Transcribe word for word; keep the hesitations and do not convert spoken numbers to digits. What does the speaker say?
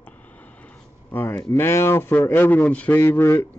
All right, now for everyone's favorite.